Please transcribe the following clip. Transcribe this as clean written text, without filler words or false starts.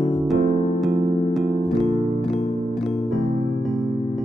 (no speech)